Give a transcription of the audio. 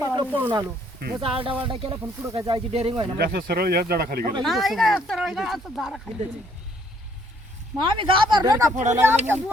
इकडं पळून आलो. मग आरडा वारडा केला, पण पुढं काय जायची डेअरिंग व्हायना. म्हणजे असं सरळ याच झाडाखाली गेलं? नाही काय, सरळ काय असं झाडाखाली. मग आम्ही घाबरलो ना. फोडायला लागलो. आमच्या.